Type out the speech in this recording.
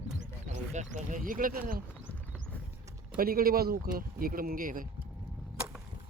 मग जास्त इकडे कर, पलीकडे बाजू कर, इकडे मुंग्या येत.